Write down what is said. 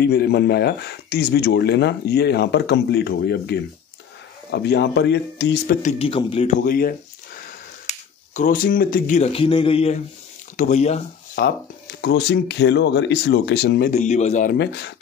मेरे मन में आया 30 भी जोड़ लेना। ये यहाँ पर कंप्लीट हो गई अब गेम। अब यहाँ पर ये 30 पे तिग्गी कंप्लीट हो गई है। क्रॉसिंग में तिग्गी रखी नहीं गई है, तो भैया आप क्रॉसिंग खेलो अगर इस लोकेशन में दिल्ली बाज़ार में।